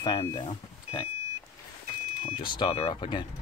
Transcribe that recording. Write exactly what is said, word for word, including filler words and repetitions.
Fan down. Okay, I'll just start her up again.